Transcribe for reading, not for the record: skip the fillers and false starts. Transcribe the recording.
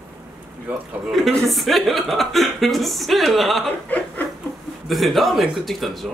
いや、食べられない。うるせえな、うるせえな。で、ラーメン食ってきたんでしょ。